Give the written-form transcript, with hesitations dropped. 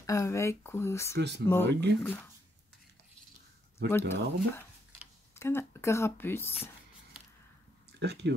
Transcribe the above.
Avec Cosmog. Voltorb. Carapuce.